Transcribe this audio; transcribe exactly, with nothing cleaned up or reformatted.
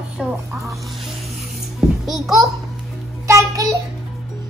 So, uh, Eagle, cycle.